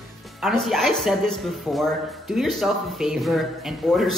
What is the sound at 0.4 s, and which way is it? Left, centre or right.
Speech, centre.